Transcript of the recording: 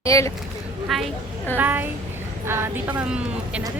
ಹೇಳು. Hi, bye. Deepa ma'am, என்னது?